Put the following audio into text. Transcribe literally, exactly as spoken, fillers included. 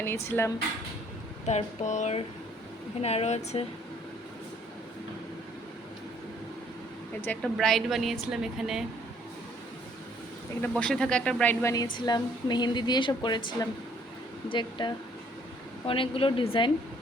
বানিয়েছিলাম। তারপর এখানে আরও আছে, এই যে একটা ব্রাইড বানিয়েছিলাম, এখানে একটা বসে থাকা একটা ব্রাইড বানিয়েছিলাম, মেহেন্দি দিয়ে সব করেছিলাম। যে একটা অনেকগুলো ডিজাইন।